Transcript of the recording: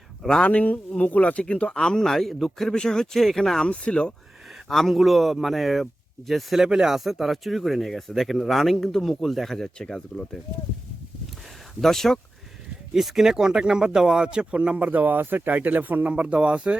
Running মুকুল আছে কিন্তু আম নাই। দুঃখের বিষয় হচ্ছে এখানে আম ছিল, আমগুলো মানে যে ছেলেপেলে আছে তারা চুরি করে নিয়ে গেছে। দেখেন রানিং কিন্তু মুকুল দেখা যাচ্ছে গাছগুলোতে। দর্শক, স্ক্রিনে কন্ট্যাক্ট নাম্বার দেওয়া আছে, ফোন নাম্বার দেওয়া আছে, টাইটেলে ফোন নাম্বার দেওয়া আছে।